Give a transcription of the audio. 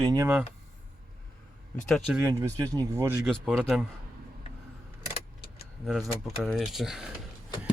Jej nie ma. Wystarczy wyjąć bezpiecznik, włożyć go z powrotem. Zaraz wam pokażę jeszcze.